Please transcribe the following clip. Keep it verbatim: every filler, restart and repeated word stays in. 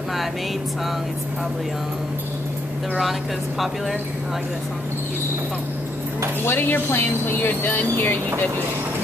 My main song is probably um, the Veronica's Popular. I like that song. It gets me pumped. What are your plans when you're done here at U W A?